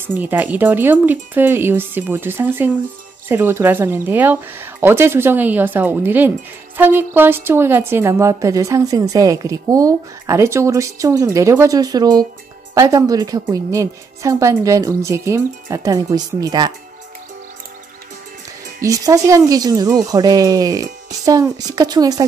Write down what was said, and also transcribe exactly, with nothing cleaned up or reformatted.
있습니다. 이더리움, 리플, 이오스 모두 상승세로 돌아섰는데요. 어제 조정에 이어서 오늘은 상위권 시총을 가진 암호화폐들 상승세, 그리고 아래쪽으로 시총 좀 내려가 줄수록 빨간불을 켜고 있는 상반된 움직임 나타내고 있습니다. 이십사 시간 기준으로 거래 시장 시가총액.